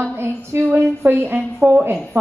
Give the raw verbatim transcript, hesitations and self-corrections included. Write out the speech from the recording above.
One and two and three and four and five.